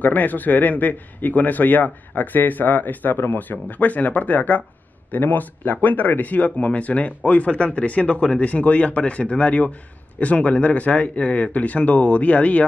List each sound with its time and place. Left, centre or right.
0.0 s a man's voice: left